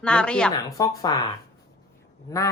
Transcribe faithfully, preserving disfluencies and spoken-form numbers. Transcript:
น่าเรียบ มันคือหนังฟอกฝาด น่า